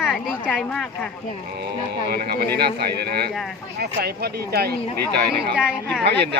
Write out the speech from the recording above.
ดีใจมากค่ะ อ๋อนะครับวันนี้หน้าใสเลยนะฮะ จ้ะ อาศัยพอดีใจ ดีใจนะครับ ดีใจค่ะ กินข้าวเย็น